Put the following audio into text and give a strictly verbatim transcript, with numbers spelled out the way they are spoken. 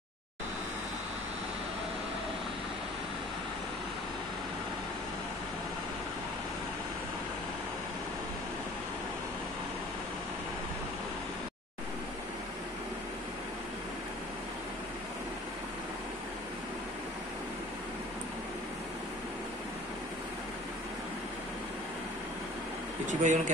ପିଠି ପାଇଁ।